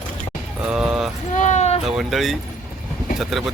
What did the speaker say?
तर मंडळी, छत्रपती.